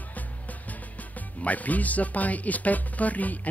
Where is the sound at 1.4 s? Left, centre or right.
Left.